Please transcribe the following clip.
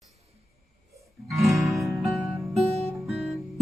(no speech)